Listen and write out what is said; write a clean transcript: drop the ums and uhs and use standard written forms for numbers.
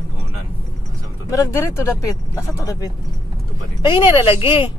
Unan. Asa man to? Murag diri to dapit. Asa to dapit? Ito pa rin. Ay, hinay ra lagi.